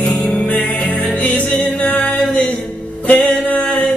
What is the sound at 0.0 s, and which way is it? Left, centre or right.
Music, left.